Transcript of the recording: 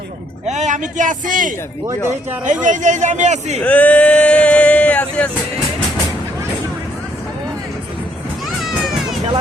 এই আমি কি আছি? এই যে, এই যে, এই যে আমি আছি। এই, আছি, আছি।